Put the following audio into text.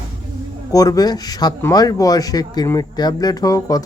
করবে। 7 মাস বয়সে কৃমির ট্যাবলেট হোক।